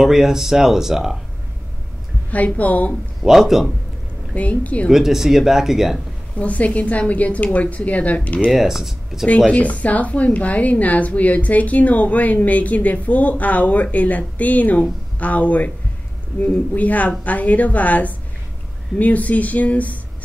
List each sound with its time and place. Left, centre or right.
0.0 s speech: centre
2.3 s a woman's voice: centre
3.2 s speech: centre
4.3 s a woman's voice: centre
4.9 s speech: centre
6.4 s a woman's voice: centre
8.5 s speech: centre
9.5 s a woman's voice: centre